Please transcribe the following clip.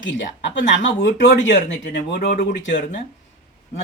ഇല്ല. അപ്പം നമ്മ വീട്ടോട് ചേർന്നിട്ട് തന്നെ, വീടോട് കൂടി ചേർന്ന്.